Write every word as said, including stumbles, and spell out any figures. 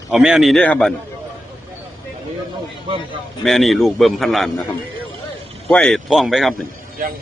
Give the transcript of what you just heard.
เอาแม่นี่ได้ครับบัด แม่นี่ลูกเบิ่มพันล้านนะครับ กล้วยท้องไปครับนี่ ยัง